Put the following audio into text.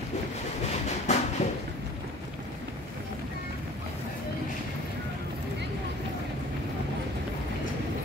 (no speech)